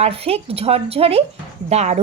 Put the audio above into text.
Perfect ঝরঝরে দারুণ।